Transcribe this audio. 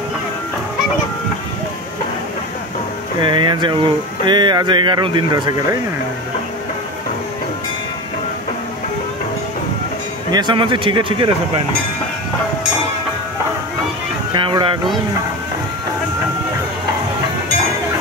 ए यहाँ चाहिँ ऊ ए आज 11औं दिन रहेछ के अरे। यहाँसम्म चाहिँ ठिकै ठिकै रहेछ पानी। कहाँबाट आएको?